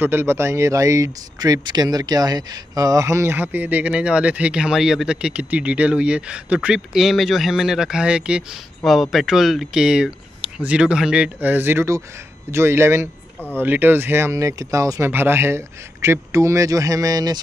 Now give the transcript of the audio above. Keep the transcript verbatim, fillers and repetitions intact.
Total बताएंगे, rides trips के अंदर क्या है। आ, हम यहाँ पे देखने वाले थे कि हमारी अभी तक की कितनी डिटेल हुई है। तो ट्रिप ए में जो है मैंने रखा है कि पेट्रोल के zero to hundred zero to जो इलेवन लीटर्स है हमने कितना उसमें भरा है। ट्रिप टू में जो है मैंने।